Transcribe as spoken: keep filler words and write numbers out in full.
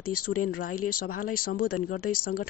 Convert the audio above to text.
सुरेन राईले सभालाई सम्बोधन गर्दै संगठन।